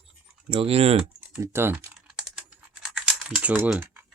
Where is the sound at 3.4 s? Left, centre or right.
Right.